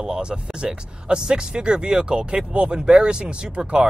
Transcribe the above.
Laws of physics. A six-figure vehicle capable of embarrassing supercars.